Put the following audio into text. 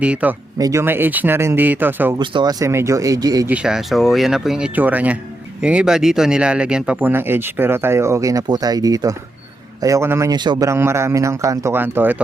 Dito. Medyo may edge na rin dito. So gusto kasi medyo edgy-edgy siya. So yan na po yung itsura niya. Yung iba dito nilalagyan pa po ng edge, pero tayo okay na po tayo dito. Ayoko naman yung sobrang marami ng kanto-kanto. Ito.